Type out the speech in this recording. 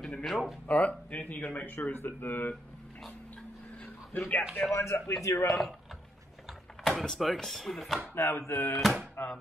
In the middle. All right. The only thing you got to make sure is that the little gap there lines up with your With the spokes. With the